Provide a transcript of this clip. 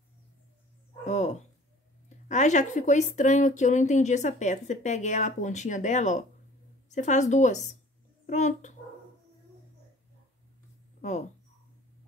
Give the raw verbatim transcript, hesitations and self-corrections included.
Ó. Ai, já que ficou estranho aqui, eu não entendi essa peça. Você pega ela, a pontinha dela, ó. Você faz duas. Pronto. Ó.